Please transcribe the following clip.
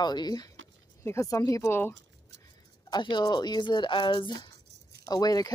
Because some people, I feel, use it as a way to